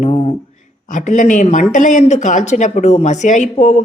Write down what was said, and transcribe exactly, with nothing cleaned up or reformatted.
అటులనే మంటల యందు కాల్చినప్పుడు మసి అయిపోవు.